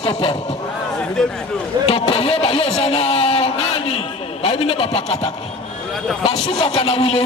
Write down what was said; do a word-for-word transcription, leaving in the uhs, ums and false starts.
Porte tokoyeba yo oza na nani. Bayebi nde bapakataka, basukaka na wile.